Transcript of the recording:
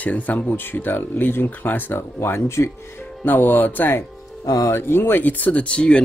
前三部曲的 Legion Class 的玩具。那我在因为一次的机缘。